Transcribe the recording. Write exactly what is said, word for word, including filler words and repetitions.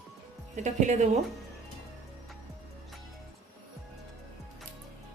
এটা ফেলে দেবো।